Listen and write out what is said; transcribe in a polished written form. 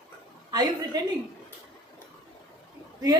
Are you pretending? Really?